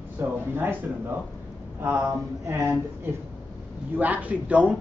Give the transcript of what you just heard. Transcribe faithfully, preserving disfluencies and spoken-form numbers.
So be nice to them, though. Um, and if you actually don't